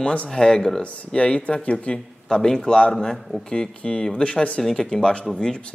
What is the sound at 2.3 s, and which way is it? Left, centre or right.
Speech, centre.